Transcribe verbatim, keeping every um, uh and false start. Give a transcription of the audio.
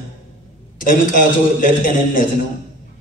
ጥምቀቱ ለጤንነት ነው።